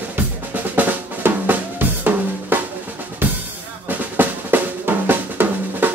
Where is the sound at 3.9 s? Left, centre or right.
Right.